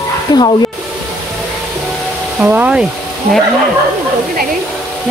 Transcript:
Cái hồ. Trời ơi, đẹp nha. Cái này đi.